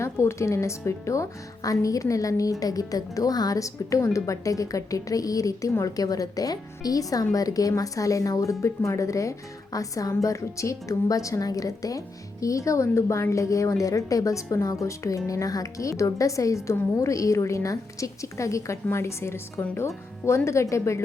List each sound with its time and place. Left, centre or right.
0.0 s a woman's voice: left
5.8 s a woman's voice: left
7.7 s a woman's voice: left
9.7 s a woman's voice: left
10.1 s a woman's voice: left
18.9 s a woman's voice: left